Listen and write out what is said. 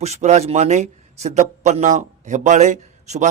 Pushparaj Mane, ಸಿದ್ದಪ್ಪಣ್ಣ Hebbale, Subhash.